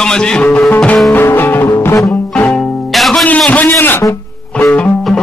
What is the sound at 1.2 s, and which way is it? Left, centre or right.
Music, left.